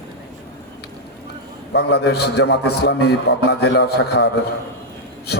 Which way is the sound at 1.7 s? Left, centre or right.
Left.